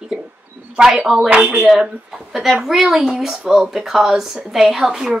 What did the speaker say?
You can write all over them, but they're really useful because they help you